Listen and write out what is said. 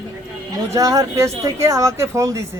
Muzahar page থেকে আমাকে phone দিছে।